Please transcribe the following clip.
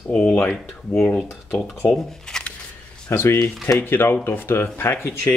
olightworld.com. As we take it out of the packaging,